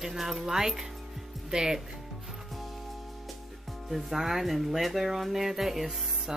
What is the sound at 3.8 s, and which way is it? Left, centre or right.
Speech, centre.